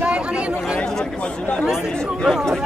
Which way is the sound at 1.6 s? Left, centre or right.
Centre.